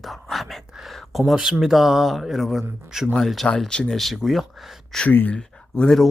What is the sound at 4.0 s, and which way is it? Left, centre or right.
Speech, centre.